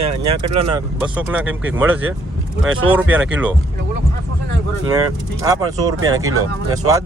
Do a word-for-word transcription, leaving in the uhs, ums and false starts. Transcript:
ત્યાં કેટલાના, બસો ના કેમ કંઈક મળે છે, અહીંયા સો રૂપિયાના કિલો ને આ પણ સો રૂપિયાના કિલો. ને સ્વાદ.